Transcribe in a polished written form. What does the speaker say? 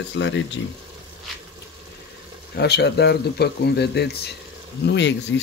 La regim. Așadar, după cum vedeți, nu există.